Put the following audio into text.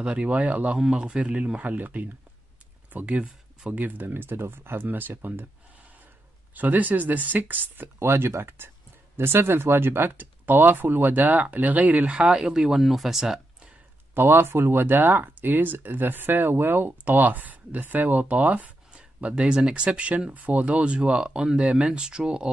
Another riwayah, Allahumma ghfir lil muhalliqeen. Forgive them instead of have mercy upon them. So this is the sixth wajib act. The seventh wajib act, طواف الوداع لغير الحائض والنفساء. Tawaf al-wada' is the farewell tawaf. The farewell tawaf. But there is an exception for those who are on their menstrual or